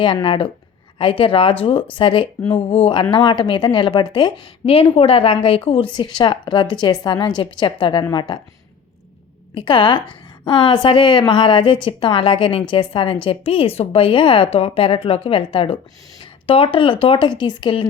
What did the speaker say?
అన్నాడు. అయితే రాజు, సరే నువ్వు అన్నమాట మీద నిలబడితే నేను కూడా రంగయ్యకు ఉరిశిక్ష రద్దు చేస్తాను అని చెప్పి చెప్తాడనమాట. ఇక సరే మహారాజే చిత్తం, అలాగే నేను చేస్తానని చెప్పి సుబ్బయ్య పెరట్లోకి వెళ్తాడు. తోటకి తీసుకెళ్ళిన.